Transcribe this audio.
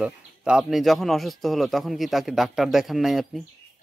তা আপনি যখন অসুস্থ হলো তখন কি তাকে ডাক্তার দেখান নাই আপনি?